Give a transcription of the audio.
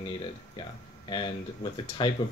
Needed, yeah. And with the type of